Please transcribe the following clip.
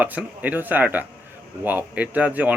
পাচ্ছেন। এটা হচ্ছে আরেকটা, ওয়াও, এটা যে।